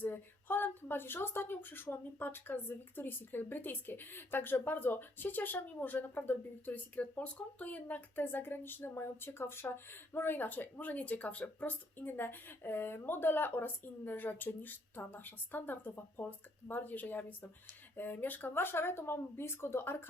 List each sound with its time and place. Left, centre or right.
0.0 s speech: left